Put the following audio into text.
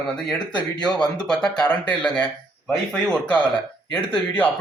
வந்து எடுத்த வீடியோ வந்து பார்த்தா கரண்டே இல்லைங்க, வைஃபையும் ஒர்க் ஆகல. எடுத்த வீடியோ.